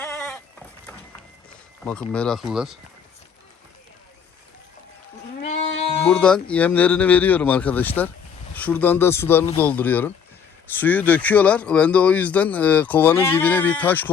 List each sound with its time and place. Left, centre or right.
0.0 s sheep: centre
1.8 s speech: centre
5.4 s goat: centre
5.7 s sheep: centre
6.1 s speech: centre